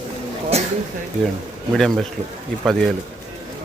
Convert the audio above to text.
ఇదిగోండి మీడియం బెస్ట్లు, ఈ 10,000.